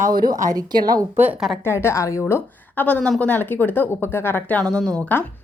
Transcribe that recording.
ആ ഒരു അരിക്കുള്ള ഉപ്പ് കറക്റ്റായിട്ട് അറിയുള്ളൂ. അപ്പോൾ അത് നമുക്കൊന്ന് ഇളക്കി കൊടുത്ത് ഉപ്പൊക്കെ കറക്റ്റ് ആണോന്നൊന്ന് നോക്കാം.